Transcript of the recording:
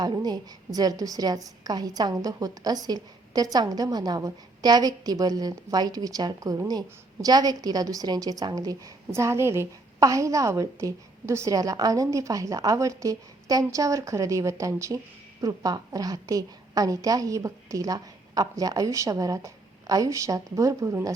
टाळू नये. जर दुसऱ्याच काही चांगलं होत असेल तर चांगलं म्हणावं, त्या व्यक्तीबद्दल वाईट विचार करू नये. ज्या व्यक्तीला दुसऱ्यांचे चांगले झालेले पाहायला आवडते, दुसऱ्याला आनंदी पाहायला आवडते, त्यांच्यावर खरं देवतांची कृपा राहते आणि त्याही भक्तीला आपल्या आयुष्यात भरभरून.